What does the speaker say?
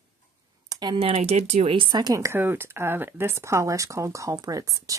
And then I did do a second coat of this polish called Culprits.